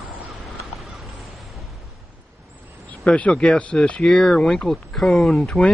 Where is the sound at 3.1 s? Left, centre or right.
Centre.